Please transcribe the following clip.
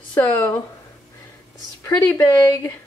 So it's pretty big.